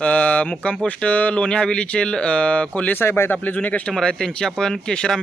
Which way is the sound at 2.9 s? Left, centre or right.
Left.